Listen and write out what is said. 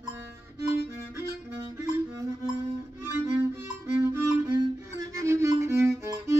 (no speech)